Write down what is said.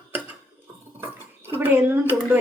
ഇവിടെ എന്നും തുണ്ട്.